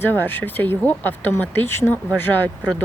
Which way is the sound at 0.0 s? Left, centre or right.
Left.